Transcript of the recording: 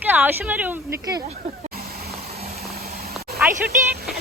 ആവശ്യം വരും, നിക്ക്. ഐഷുട്ടി.